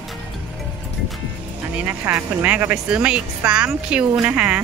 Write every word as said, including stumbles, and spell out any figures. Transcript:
อันนี้นะคะ คุณแม่ก็ไปซื้อมาอีก สาม คิวนะคะ